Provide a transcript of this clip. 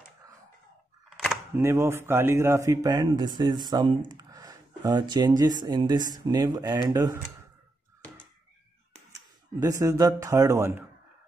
Nib of calligraphy pen. This is some changes in this nib, and this is the third one.